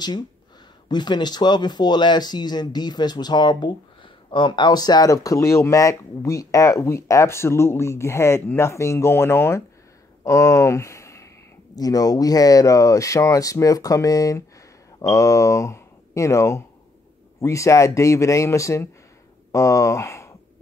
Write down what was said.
You. We finished 12-4 last season. Defense was horrible. Outside of Khalil Mack, we absolutely had nothing going on. You know, we had Sean Smith come in, you know, re-signed David Amerson.